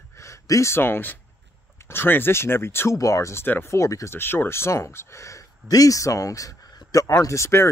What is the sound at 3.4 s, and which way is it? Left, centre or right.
Speech, left.